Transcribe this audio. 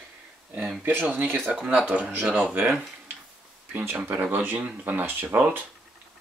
Pierwszą z nich jest akumulator żelowy 5 Ah, 12 V.